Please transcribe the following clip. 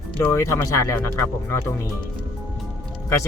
โดยธรรมชาติแล้วนะครับผมเนาะตรงนี้ ก็สิ